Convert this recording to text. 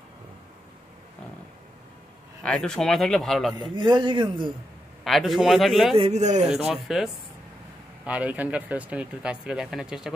আর একটু সময় থাকলে ভালো লাগতো। হেভি হয়েছে কিন্তু। আর একটু সময় থাকলে। হেভি দেখা এই তোমার ফেস, আর এইখানকার ফেসটা আমি একটু কাছ থেকে দেখানোর চেষ্টা।